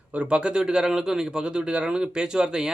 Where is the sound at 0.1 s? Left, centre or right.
Right.